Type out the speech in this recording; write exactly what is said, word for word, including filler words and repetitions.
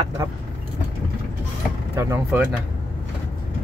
นะครับ เจ้าน้องเฟิร์สนะ